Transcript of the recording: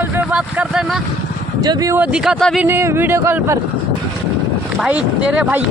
पे बात करता है ना, जो भी वो दिखाता भी नहीं वीडियो कॉल पर। भाई तेरे भाई।